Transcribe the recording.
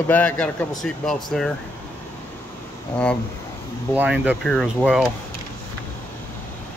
The back, got a couple seat belts there. Blind up here as well.